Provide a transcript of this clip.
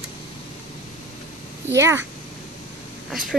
Yeah, that's pretty.